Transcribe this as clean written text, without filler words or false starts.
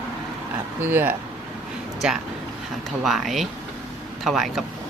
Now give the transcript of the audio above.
เพื่อ จะ ถวายกับ